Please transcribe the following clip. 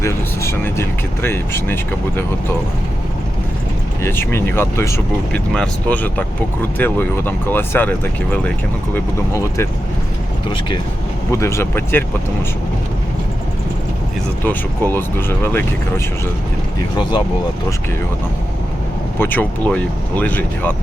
Дивлюся, ще недільки 3, і пшеничка буде готова. Ячмінь, гад той, що був підмерз, теж так покрутило його, там колосяри такі великі. Ну, коли буду молотити, трошки буде вже потерь, тому що із-за того, що колос дуже великий, коротше, вже і гроза була, трошки його там почовпло і лежить гад.